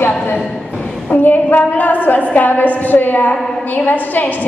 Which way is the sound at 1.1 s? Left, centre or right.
Left.